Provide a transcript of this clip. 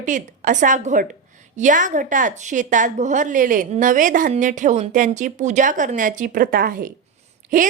असा घट. या घटात शेतात बहरलेले नवे धान्य ठेवून त्यांची पूजा करण्याची प्रथा आहे. हे.